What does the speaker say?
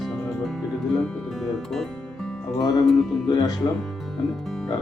আমি আবার কেটে দিলাম। কেটে দেওয়ার পর আবার আমি নতুন করে আসলাম এখানে।